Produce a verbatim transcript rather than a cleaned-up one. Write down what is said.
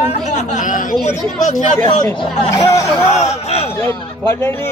Partner.